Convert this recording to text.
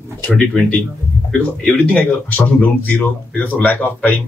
2020. Because everything I got start from ground zero because of lack of time.